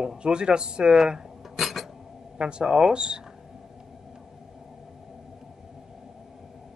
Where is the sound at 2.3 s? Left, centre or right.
Right.